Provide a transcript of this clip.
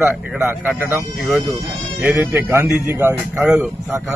ఇక్కడ కట్టడం ఈరోజు ఏదైతే గాంధీజీ గారి కలలు సాకారం.